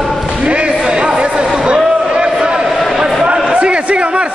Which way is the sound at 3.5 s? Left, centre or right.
Right.